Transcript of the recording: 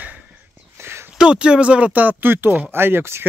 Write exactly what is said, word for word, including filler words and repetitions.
Та отиваме за врата, той то. Айде, ако си